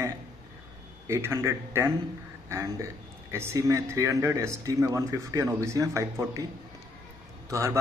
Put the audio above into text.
810 and SC में 300, ST में 150 and OBC में 540। तो हर बार।